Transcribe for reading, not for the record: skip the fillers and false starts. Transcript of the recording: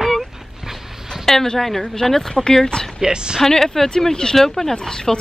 En we zijn er. We zijn net geparkeerd. Yes. We gaan nu even 10 minuutjes lopen naar het festival.